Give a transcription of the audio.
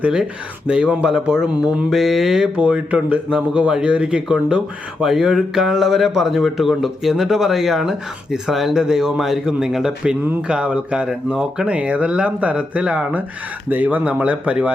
ദൈവം പലപ്പോഴും മുമ്പേ പോയിട്ടുണ്ട്, നമുക്ക് വഴിയൊരുക്കിക്കൊണ്ടും വഴിയൊരുക്കാനുള്ളവരെ പറഞ്ഞു വിട്ടുകൊണ്ടും. എന്നിട്ട് പറയുകയാണ്, ഇസ്രായേലിന്റെ ദൈവമായിരിക്കും നിങ്ങളുടെ പിൻകാവൽക്കാരൻ. നോക്കണേ, ഏതെല്ലാം തരത്തിലാണ് ദൈവം നമ്മളെ.